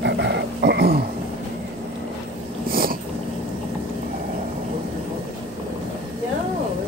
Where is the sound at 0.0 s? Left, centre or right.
Right.